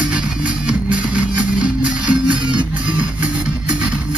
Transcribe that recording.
(no speech)